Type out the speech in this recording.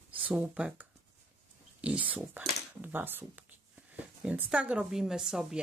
Słupek i słupek. Dwa słupki. Więc tak robimy sobie.